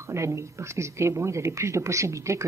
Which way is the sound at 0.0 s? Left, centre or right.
Right.